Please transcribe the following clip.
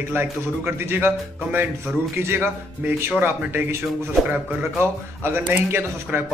एक लाइक तो जरूर कर दीजिएगा, कमेंट जरूर कीजिएगा, मेक श्योर आपने टेकी शिवम को सब्सक्राइब कर रखा हो, अगर नहीं किया तो सब्सक्राइब।